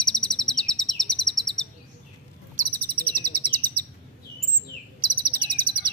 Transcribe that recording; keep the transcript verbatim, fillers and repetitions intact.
(no speech)